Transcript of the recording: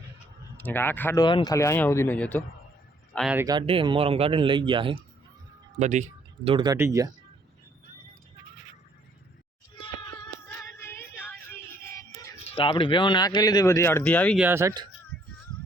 આ ખાડો હે ને ખાલી અહીંયા સુધીનો જ હતો. અહીંયાથી કાઢી મોરમ કાઢીને લઈ ગયા છે, બધી ધૂળ કાઢી ગયા. તો આપણી બેહોને હાકી લીધી બધી, અડધી આવી ગયા સાઈડ.